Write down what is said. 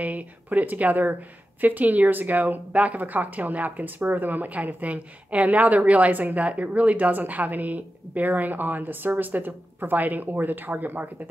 They put it together 15 years ago, back of a cocktail napkin, spur of the moment kind of thing. And now they're realizing that it really doesn't have any bearing on the service that they're providing or the target market that